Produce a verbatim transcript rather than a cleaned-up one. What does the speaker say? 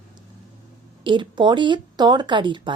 এরপরে তরকারির পালা।